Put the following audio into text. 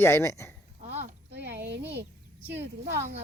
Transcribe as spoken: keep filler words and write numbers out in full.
ใหญ่เนี่ย อ๋อ ตัวใหญ่นี่ ชื่อถุงทองอะ